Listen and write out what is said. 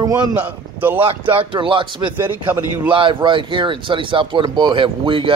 Everyone, the Lock Doctor, Locksmith Eddie, coming to you live right here in sunny South Florida. Boy, have we got